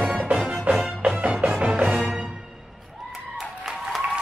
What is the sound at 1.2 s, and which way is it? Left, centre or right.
Music, right.